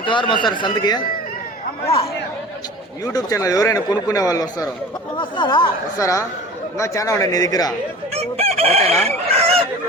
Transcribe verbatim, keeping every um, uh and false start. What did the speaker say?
ప్రతి వారం వస్తారు సంతకి. యూట్యూబ్ ఛానల్ ఎవరైనా కొనుక్కునే వాళ్ళు వస్తారు. వస్తారా? ఇంకా చాలా ఉన్నాయి నీ దగ్గర. ఒకటేనా?